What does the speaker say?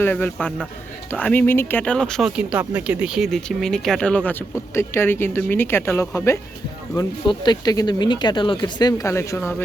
Available পান না। তো আমি মিনি ক্যাটালগ সহ কিন্তু আপনাকে দেখিয়ে দিচ্ছি। মিনি ক্যাটালগ আছে, প্রত্যেকটারই কিন্তু মিনি ক্যাটালগ হবে এবং প্রত্যেকটা কিন্তু মিনি ক্যাটালগের সেম কালেকশন হবে।